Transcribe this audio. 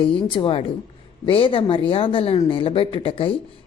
జయించువాడు వేద మర్యాదలను నిలబెట్టుటకై.